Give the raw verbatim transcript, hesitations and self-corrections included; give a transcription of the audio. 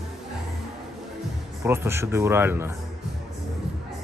Просто шедеврально.